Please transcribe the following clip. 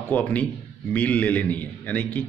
आपको अपनी मील ले लेनी है, यानी कि।